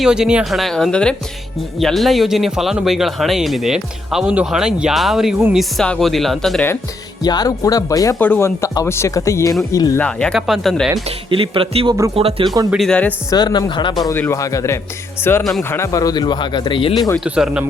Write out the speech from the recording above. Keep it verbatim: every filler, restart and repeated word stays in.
ಯೋಜನೆಯ ಹಣ ಅಂತಂದರೆ ಎಲ್ಲ ಯೋಜನೆಯ ಫಲಾನುಭವಿಗಳ ಹಣ ಏನಿದೆ, ಆ ಒಂದು ಹಣ ಯಾರಿಗೂ ಮಿಸ್ ಆಗೋದಿಲ್ಲ. ಅಂತಂದರೆ ಯಾರು ಕೂಡ ಭಯ ಪಡುವಂಥ ಅವಶ್ಯಕತೆ ಏನೂ ಇಲ್ಲ. ಯಾಕಪ್ಪ ಅಂತಂದರೆ ಇಲ್ಲಿ ಪ್ರತಿಯೊಬ್ಬರು ಕೂಡ ತಿಳ್ಕೊಂಡು ಬಿಟ್ಟಿದ್ದಾರೆ, ಸರ್ ನಮ್ಗೆ ಹಣ ಬರೋದಿಲ್ವ ಹಾಗಾದರೆ, ಸರ್ ನಮ್ಗೆ ಹಣ ಬರೋದಿಲ್ವ ಹಾಗಾದರೆ, ಎಲ್ಲಿ ಹೋಯ್ತು ಸರ್ ನಮ್ಮ.